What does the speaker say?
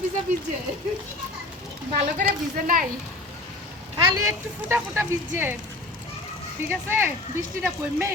ভিজে ভিজে, ভালো করে ভিজে নাই, খালি একটু ফুটা ফুটা ভিজছে। ঠিক আছে, বৃষ্টিটা কমে।